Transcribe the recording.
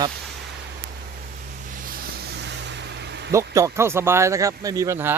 นกเจาะเข้าสบายนะครับ ไม่มีปัญหา